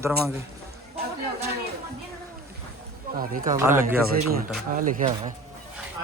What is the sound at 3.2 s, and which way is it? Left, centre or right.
Speech, right.